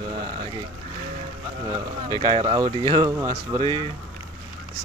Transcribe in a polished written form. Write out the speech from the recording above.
Lagi. BKR Audio Mas Bri.